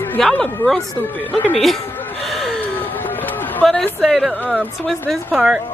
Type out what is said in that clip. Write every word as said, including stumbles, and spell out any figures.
Y'all look real stupid. Look at me. But it say to um, twist this part.